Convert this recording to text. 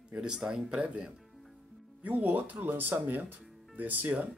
Ele está em pré-venda. E o outro lançamento desse ano